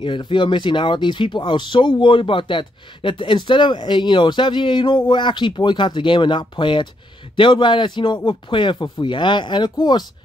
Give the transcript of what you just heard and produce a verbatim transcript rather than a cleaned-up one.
You know, the fear of missing out. These people are so worried about that, that instead of, you know, instead of, you know, we'll actually boycott the game and not play it, they would rather us, you know, we'll play it for free. And, and of course,